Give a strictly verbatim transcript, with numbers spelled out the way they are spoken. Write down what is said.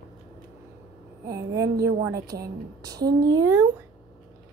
And then you want to continue.